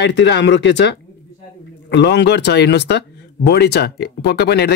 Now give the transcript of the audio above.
साइडतिर हाम्रो के छ, लङ्गर छ, हेर्नुहोस् त बढी छ। पक्कै पनि हेर्दा।